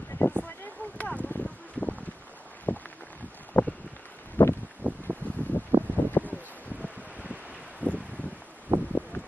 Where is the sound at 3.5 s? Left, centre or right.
Left.